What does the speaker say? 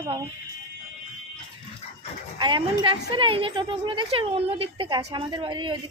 বাবা। আর এমন রাস্তা না, এই যে টোটোগুলো দেখছো অন্য দিক থেকে আসে, আমাদের বাড়ির ওই দিক।